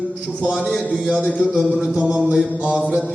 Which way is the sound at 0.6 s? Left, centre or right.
Left.